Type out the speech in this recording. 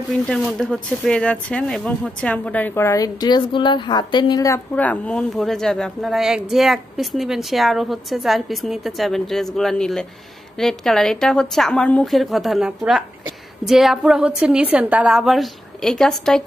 প্রিন্টের মধ্যে হচ্ছে পেয়ে যাচ্ছেন এবং হচ্ছে এমব্রয়ডারি করা। আর এই ড্রেসগুলোর হাতে নিলে আপুরা মন ভরে যাবে। আপনারা যে এক পিস নেবেন সে আরো হচ্ছে 4 পিস নিতে চাবেন ড্রেসগুলো নিলে। রেড কালার, এটা হচ্ছে আমার মুখের কথা না, পুরা যে আপুরা হচ্ছে নিছেন তারা আবার এই কাজটাই।